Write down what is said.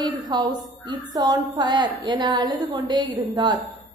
House, it's on fire" என அழுது கொண்டே இருந்தார்.